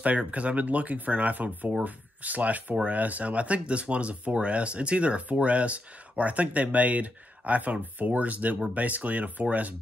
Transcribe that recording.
Favorite because I've been looking for an iPhone 4/4S. I think this one is a 4S. It's either a 4S or I think they made iPhone 4s that were basically in a 4S.